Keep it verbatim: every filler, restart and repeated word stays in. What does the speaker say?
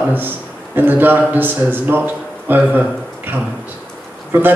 Darkness, and the darkness has not overcome it. From that